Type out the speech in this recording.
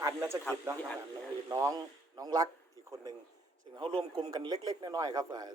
อันนัชกิจเนาะ พี่อัน น้องรักอีกคนหนึ่งซึ่งเขาร่วมกลุ่มกันเล็ก ๆ น้อยๆครับ